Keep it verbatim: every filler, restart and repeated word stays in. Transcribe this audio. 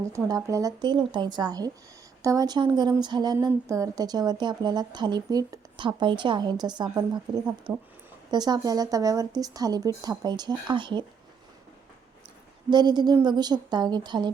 थोडं आपल्याला तेल ओतायचं आहे. तवा छान गरम झाल्यानंतर त्याच्यावरती आपल्याला थालीपीठ थापायचे आहे. जसं आपण भाकरी थापतो तसं आपल्याला तव्यावरतीच थालीपीठ थापायचे आहेत. तर इथे तुम्ही बघू शकता की थाली.